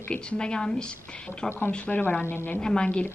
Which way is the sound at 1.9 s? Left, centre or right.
Left.